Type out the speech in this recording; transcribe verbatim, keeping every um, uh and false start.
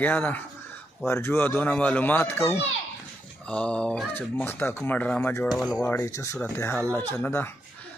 ده ورجو دونه معلومات کوو او چې مخته کومه ډرامه جوړول غواړي، چې صورتحال لا چې نه ده.